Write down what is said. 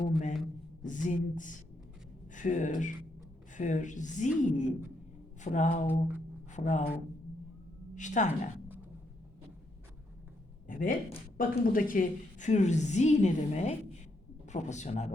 Sind für Sie, Frau Steiner. Evet. Bakın buradaki für Sie ne demek? Profesyonel.